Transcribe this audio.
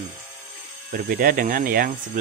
Berbeda dengan yang sebelah.